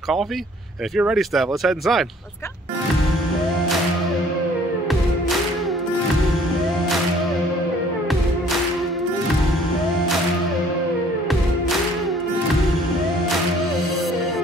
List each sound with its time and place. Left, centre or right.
0.9 s speech: centre